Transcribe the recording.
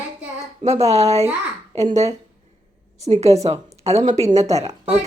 Bye bye. എന്ത് സ്നിക്കേഴ്സോ? അതമ്മ പിന്നെ തരാം. ഓക്കെ.